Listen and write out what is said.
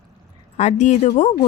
আর দিয়ে দেবো।